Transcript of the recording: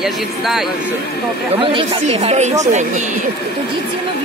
Я ж їх знаю. Та ми вже всіх знаємо. Категорично ні. Тоді ціну.